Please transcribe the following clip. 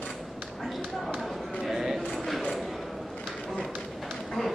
네.